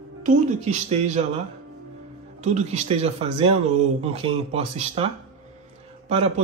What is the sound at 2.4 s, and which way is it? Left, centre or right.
A man's voice, centre.